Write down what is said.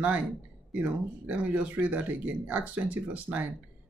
9. Let me just read that again. Acts 20 verse 9.